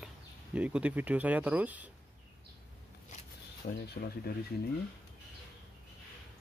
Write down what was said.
Yuk ikuti video saya terus. Saya isolasi dari sini.